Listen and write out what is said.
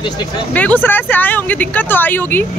बेगूसराय से आए होंगे, दिक्कत तो आई होगी।